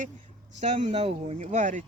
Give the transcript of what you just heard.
Ставимо на огонь, вариться.